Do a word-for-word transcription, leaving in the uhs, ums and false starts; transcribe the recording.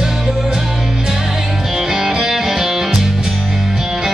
Cover of night.